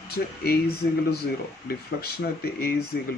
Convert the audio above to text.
A is equal to 0, deflection at A is equal.